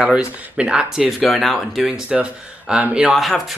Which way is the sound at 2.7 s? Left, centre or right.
Right.